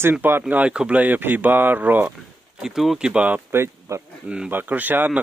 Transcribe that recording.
Sien pat nga ai khublei ïa phi baroh kito kiba peit bad ba kyrshan na.